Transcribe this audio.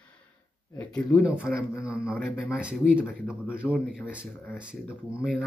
Che lui non avrebbe mai seguito, perché dopo 2 giorni che avesse dopo un